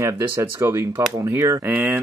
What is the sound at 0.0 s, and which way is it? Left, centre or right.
Speech, right.